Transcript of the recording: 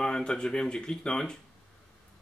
Także wiem, gdzie kliknąć.